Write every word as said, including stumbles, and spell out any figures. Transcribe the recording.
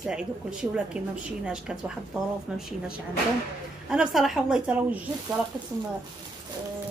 سعيد وكل شيء، ولكن ما مشيناش، كانت واحد الظروف ما مشيناش عندهم. أنا بصراحة والله ترى وجدت راه قسم. آه.